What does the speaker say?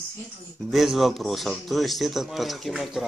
Без вопросов. То есть этот подходит.